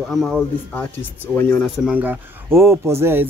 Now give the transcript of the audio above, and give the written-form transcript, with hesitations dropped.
Ama all these artists wenye wanasemanga, "Oh, Pozea."